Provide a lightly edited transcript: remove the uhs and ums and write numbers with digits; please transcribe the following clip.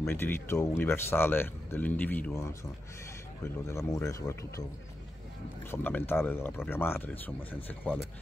Come diritto universale dell'individuo, insomma, quello dell'amore soprattutto fondamentale della propria madre, insomma, senza il quale